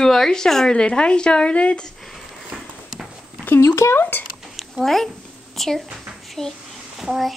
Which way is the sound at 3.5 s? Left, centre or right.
Left.